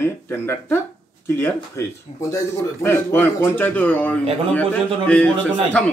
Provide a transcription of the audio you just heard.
টেন্ডারটা clear হয়েছে। পঞ্চায়েত। হ্যাঁ, পঞ্চায়েত। এখনো পর্যন্ত নোটিশ বোর্ডে তো নাই। থামুন।